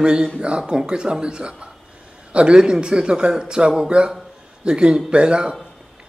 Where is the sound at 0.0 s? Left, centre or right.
Right.